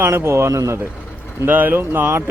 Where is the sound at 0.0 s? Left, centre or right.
Right.